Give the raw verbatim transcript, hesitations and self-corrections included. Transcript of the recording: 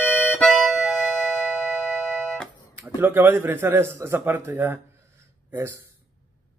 Aquí lo que va a diferenciar es esa parte ya. Es.